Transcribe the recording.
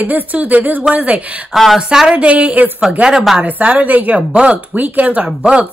This Tuesday, this Wednesday. Saturday is forget about it. Saturday, you're booked. Weekends are booked.